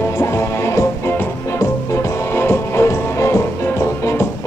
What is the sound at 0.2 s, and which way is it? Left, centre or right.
Music, left.